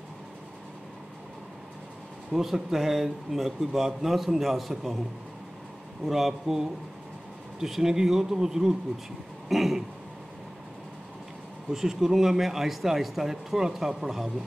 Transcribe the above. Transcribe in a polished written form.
हो सकता है मैं कोई बात ना समझा सका हूँ और आपको तशनगी हो तो वो ज़रूर पूछिए। कोशिश करूँगा मैं आहिस्ता आहिस्ता थोड़ा थोड़ा पढ़ा दूँ।